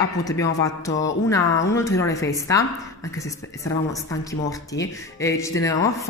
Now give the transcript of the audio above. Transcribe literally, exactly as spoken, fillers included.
Appunto abbiamo fatto una, un'ulteriore festa, anche se st- eravamo stanchi morti e ci tenevamo a